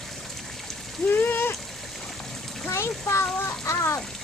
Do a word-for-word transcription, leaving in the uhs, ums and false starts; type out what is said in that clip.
Climb power up.